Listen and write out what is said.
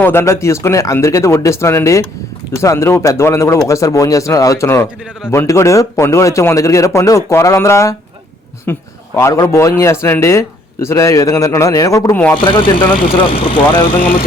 దాంట్లో తీసుకుని అందరికైతే వడ్డిస్తున్నానండి. చూసారు, అందరూ పెద్దవాళ్ళందరూ కూడా ఒకేసారి భోజనం చేస్తున్నారు. వచ్చున్నారు. బొంటిగోడు పండు కూడా వచ్చాము మన దగ్గరికి. పండు కూరలు అందరా, వాడు కూడా భోజనం చేస్తున్నాడండి. చూసారా ఏ విధంగా తింటున్నాడు. నేను కూడా ఇప్పుడు మోతరకలు తింటాను. చూసారా ఇప్పుడు కూర ఏ విధంగా ఉందో.